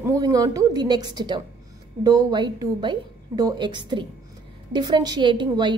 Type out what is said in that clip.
Moving on to the next term, dou y2 by dou x3. Differentiating y